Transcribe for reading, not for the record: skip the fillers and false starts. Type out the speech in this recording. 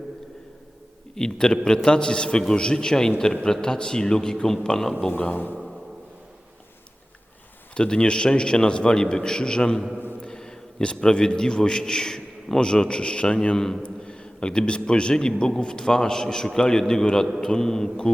Interpretacji swego życia, interpretacji logiką Pana Boga. Wtedy nieszczęście nazwaliby krzyżem, niesprawiedliwość może oczyszczeniem, a gdyby spojrzeli Bogu w twarz i szukali od Niego ratunku,